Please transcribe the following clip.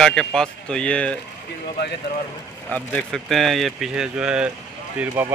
के पास। तो ये पीर बाबा के दरबार में आप देख सकते हैं, ये पीछे जो है पीर बाबा।